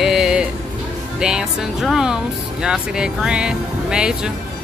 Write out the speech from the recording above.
At Dancing Drums. Y'all see that grand major?